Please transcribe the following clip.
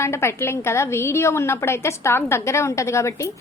అంటే పెట్టలేం కదా. వీడియో ఉన్నప్పుడు అయితే స్టాక్ దగ్గరే ఉంటుంది కాబట్టి.